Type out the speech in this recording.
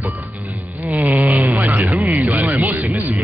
Μπαρμάκι. Και ο αριθμός είναι.